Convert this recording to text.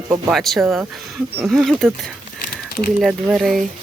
Побачила тут біля дверей.